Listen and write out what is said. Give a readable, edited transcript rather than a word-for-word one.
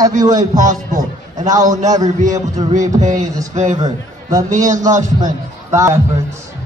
Every way possible, and I will never be able to repay this favor. But me and Lakshman, by efforts.